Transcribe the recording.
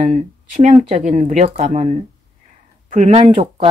치명적인 무력감은 불만족과